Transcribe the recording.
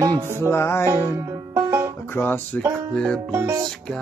Flying across the clear blue sky.